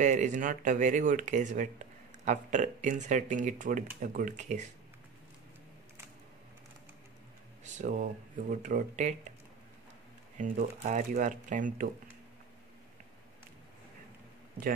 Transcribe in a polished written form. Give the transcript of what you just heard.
Is not a very good case, but after inserting it would be a good case. So we would rotate and do RUR prime 2. Join.